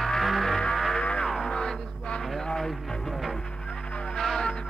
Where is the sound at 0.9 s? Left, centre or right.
Left.